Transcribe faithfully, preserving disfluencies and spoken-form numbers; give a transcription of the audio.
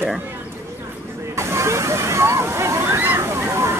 There.